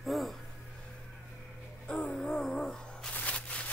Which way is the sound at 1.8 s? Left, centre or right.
Centre.